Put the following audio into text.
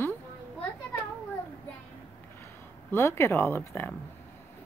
Look at all of them. Look at all of them.